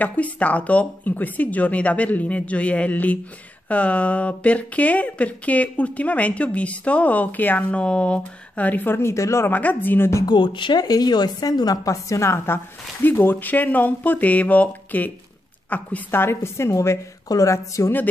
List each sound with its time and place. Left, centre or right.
0.0 s speech: centre; by 9.5 s left
9.5 s speech: left
10.2 s speech: left
10.8 s a woman's voice: left